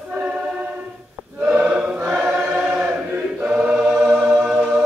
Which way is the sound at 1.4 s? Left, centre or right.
Right.